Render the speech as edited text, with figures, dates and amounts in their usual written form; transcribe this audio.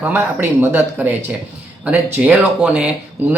આપણી મદદ કરે છે. અને જે લોકોને